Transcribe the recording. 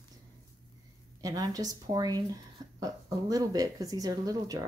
And I'm just pouring a little bit because these are little jars.